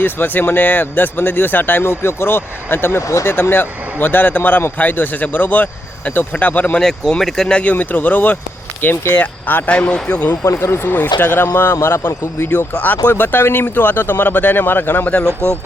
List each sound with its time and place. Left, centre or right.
0.0 s speech: left
6.7 s speech: centre
7.6 s speech: left
10.4 s speech: left
10.9 s speech: left
12.5 s speech: left